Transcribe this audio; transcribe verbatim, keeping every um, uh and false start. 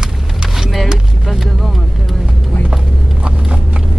Mais il y a l'autre qui passe devant, après, ouais. Oui.